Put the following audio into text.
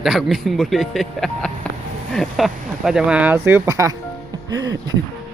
จากมีนบุรี ก็จะมาซื้อปลา